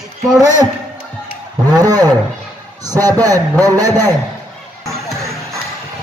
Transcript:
4, 7, Rolete.